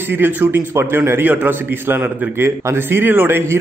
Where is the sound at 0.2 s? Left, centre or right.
Right.